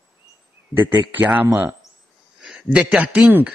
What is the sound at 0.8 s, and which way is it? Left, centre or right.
Speech, right.